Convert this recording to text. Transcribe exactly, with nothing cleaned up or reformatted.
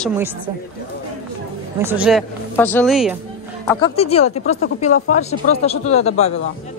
Мышцы. Мы уже пожилые. А как ты делала? Ты просто купила фарш и просто что туда добавила?